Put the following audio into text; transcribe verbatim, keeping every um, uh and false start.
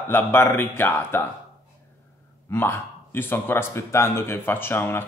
La barricata. Ma io sto ancora aspettando che faccia una